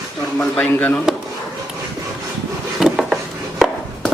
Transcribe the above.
Normal ba yung ganun?